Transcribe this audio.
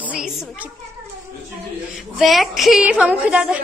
Isso aqui. Vem aqui, vamos cuidar da...